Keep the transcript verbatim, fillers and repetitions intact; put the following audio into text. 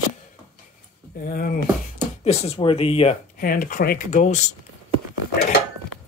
And this is where the uh, hand crank goes.